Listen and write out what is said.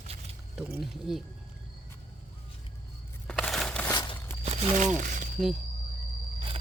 ตรงนี้อีก พี่น้อง นี่